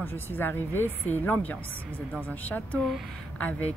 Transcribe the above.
Quand je suis arrivée, c'est l'ambiance. Vous êtes dans un château avec